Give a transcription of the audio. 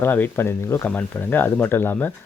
Wait பண்ணியிருந்தீங்களோ comment பண்ணுங்கள். அது மட்டும் இல்லாமல்.